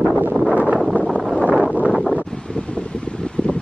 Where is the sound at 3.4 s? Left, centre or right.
Left.